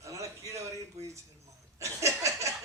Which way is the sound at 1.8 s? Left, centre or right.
Right.